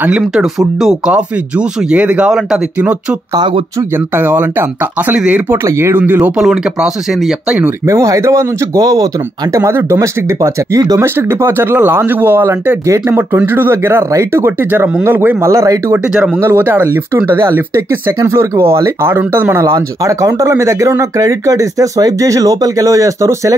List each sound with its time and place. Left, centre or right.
0.3 s speech: centre
1.1 s speech: centre
5.7 s speech: right
6.3 s speech: centre
7.8 s speech: right
8.7 s speech: right
9.6 s speech: right
11.1 s speech: right
15.5 s speech: right
16.2 s speech: right
19.7 s speech: right